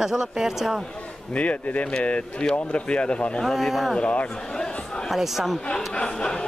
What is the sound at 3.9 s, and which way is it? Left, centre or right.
Speech, left.